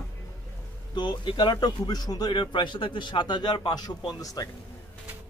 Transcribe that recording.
তো এই কালারটা খুবই সুন্দর, এটার প্রাইসটা থাকছে 7550 টাকা।